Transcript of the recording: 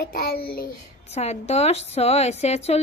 45। 4 10 6 46।